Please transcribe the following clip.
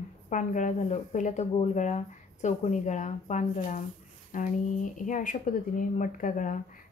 पानगळा झालं, पहिला तर गोल गळा, चौकोनी गळा, पानगळा आणि ह्या अशा पद्धतीने मटका गळा.